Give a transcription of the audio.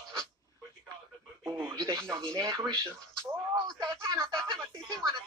Ooh, you think he gonna get mad, Caresha? Oh, Santana, since he wanna.